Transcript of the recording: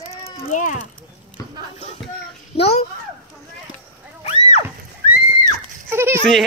Yeah. No? It's in your